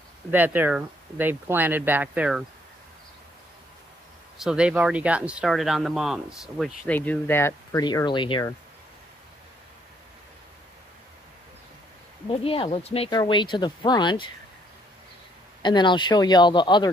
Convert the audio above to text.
that they've planted back there. So they've already gotten started on the mums, which they do that pretty early here. But yeah, let's make our way to the front, and then I'll show you all the other